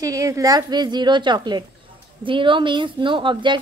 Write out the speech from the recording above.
She is left with 0 chocolate. 0 means no object.